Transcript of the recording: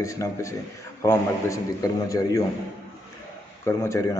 આપે છે. આવા માર્ગદર્શનથી કર્મચારીઓના.